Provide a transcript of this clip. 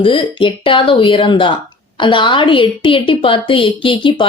எட்டாத உயரம்தான். அந்த ஆடு எட்டி எட்டி பார்த்து எக்கி எக்கி.